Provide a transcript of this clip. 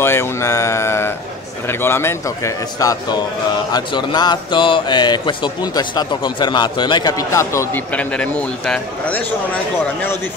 È un regolamento che è stato aggiornato e questo punto è stato confermato. È mai capitato di prendere multe? Per adesso non ancora, mi hanno